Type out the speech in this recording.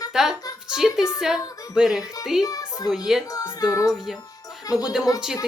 Та вчитися берегти своє здоров'я. Ми будемо вчити.